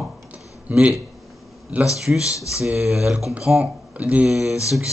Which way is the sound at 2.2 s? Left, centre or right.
Left.